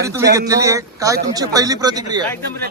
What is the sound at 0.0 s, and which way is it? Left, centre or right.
A man's voice, centre.